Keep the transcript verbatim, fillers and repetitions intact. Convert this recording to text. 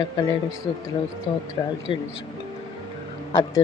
లెక్కలేని స్తుతులు స్తోత్రాలు చెల్లించుకు. అతి.